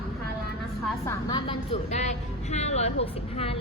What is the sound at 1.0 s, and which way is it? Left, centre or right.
Music, centre.